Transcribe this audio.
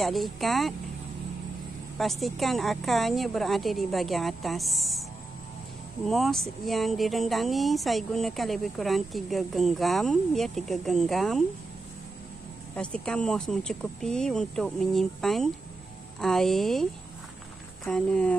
Diikat, pastikan akarnya berada di bahagian atas. Moss yang direndam ni saya gunakan lebih kurang 3 genggam, ya, 3 genggam. Pastikan moss mencukupi untuk menyimpan air kerana